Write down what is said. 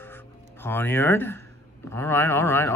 Pawniard. All right, all right.